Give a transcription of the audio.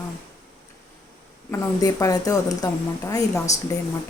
మనం దీపాలు అయితే వదులుతాం అనమాట. ఈ లాస్ట్ డే అనమాట.